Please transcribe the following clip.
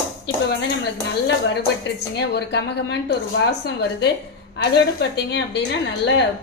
இப்போ வந்து நம்மளுக்கு நல்லா வறுபட்டுருச்சுங்க. ஒரு கமகமான்ட்டு ஒரு வாசம் வருது. அதோடு பார்த்தீங்க அப்படின்னா நல்லா